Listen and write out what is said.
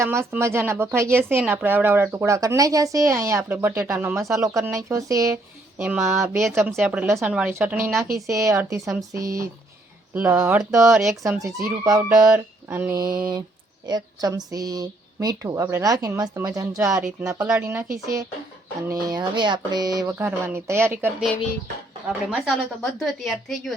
મસ્ત મજાના બફાઈ ગયા છે ને આપણે આવડા આવડા ટુકડા કરી નાખ્યા છે. અહીંયા આપણે બટેટાનો મસાલો કરી નાખ્યો છે. એમાં 2 ચમચી આપણે લસણવાળી ચટણી નાખી છે, અડધી ચમચી હળદર, 1 ચમચી જીરું પાવડર અને 1 ચમચી મીઠું આપણે નાખીને મસ્ત મજાનું આ રીતના પલાળી નાખી છે. અને હવે આપણે વઘારવાની તૈયારી કરી દેવી. આપણે મસાલો તો બધો તૈયાર થઈ ગયો.